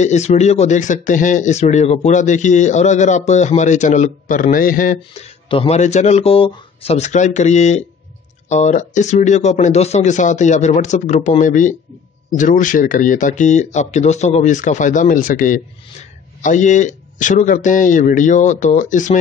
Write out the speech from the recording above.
इस वीडियो को देख सकते हैं। इस वीडियो को पूरा देखिए और अगर आप हमारे चैनल पर नए हैं तो हमारे चैनल को सब्सक्राइब करिए और इस वीडियो को अपने दोस्तों के साथ या फिर व्हाट्सएप ग्रुपों में भी ज़रूर शेयर करिए ताकि आपके दोस्तों को भी इसका फ़ायदा मिल सके। आइए शुरू करते हैं ये वीडियो। तो इसमें।